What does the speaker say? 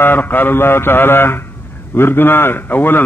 قال الله تعالى: وردنا أولا.